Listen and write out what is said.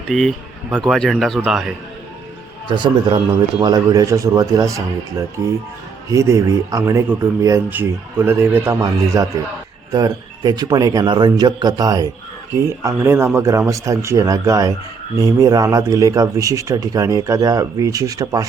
ती भगवा झेंडासुद्धा आहे. जसं मित्रांनो, मी तुम्हाला व्हिडिओच्या सुरुवातीलाच सांगितलं की ही देवी आंगणे कुटुंबियांची कुलदेवता मानली जाते, तर त्याची पण एक आहे ना रंजक कथा आहे की आंगणे नामक ग्रामस्थांची आहे ना गाय नेहमी रानात गेले एका विशिष्ट ठिकाणी एखाद्या विशिष्ट.